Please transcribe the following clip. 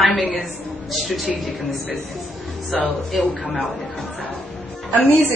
Timing is strategic in this business, so it will come out when it comes out. And music.